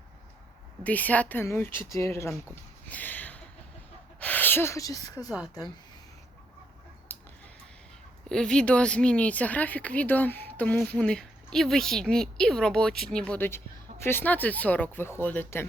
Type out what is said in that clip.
10:04 ранку. Що хочу сказати? Відео змінюється, графік відео, тому вони і в вихідні, і в робочі дні будуть в 16:40 виходити.